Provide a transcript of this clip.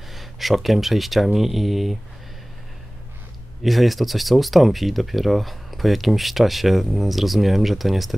szokiem, przejściami i że jest to coś, co ustąpi. Dopiero po jakimś czasie zrozumiałem, że to niestety.